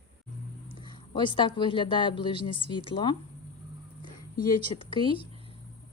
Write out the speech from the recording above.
Ось так виглядає ближнє світло. Є чіткий.